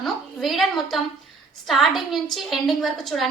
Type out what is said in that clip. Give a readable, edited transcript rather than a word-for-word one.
వీడియోని మొత్తం స్టార్టింగ్ నుంచి ఎండింగ్ వరకు చూడండి.